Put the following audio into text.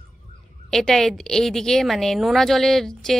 এটা এইদিকে মানে নোনা জলের যে